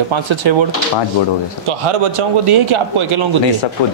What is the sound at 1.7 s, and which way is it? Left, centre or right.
Speech, right.